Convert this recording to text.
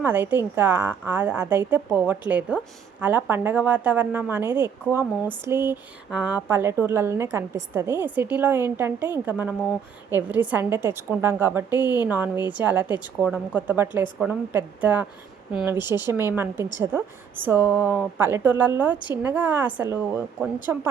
అదైతే ఇంకా అదైతే పోవట్లేదు. అలా పండగ వాతావరణం అనేది ఎక్కువ మోస్ట్లీ పల్లెటూర్లలోనే కనిపిస్తుంది. సిటీలో ఏంటంటే ఇంకా మనము ఎవ్రీ సండే తెచ్చుకుంటాం కాబట్టి నాన్ వెజ్ అలా తెచ్చుకోవడం, కొత్త బట్టలు వేసుకోవడం పెద్ద విశేషం ఏం అనిపించదు. సో పల్లెటూర్లలో చిన్నగా అసలు కొంచెం.